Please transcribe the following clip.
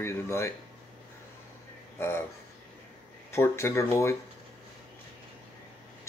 You tonight. Pork tenderloin.